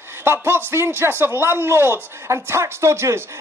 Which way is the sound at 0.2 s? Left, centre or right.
Right.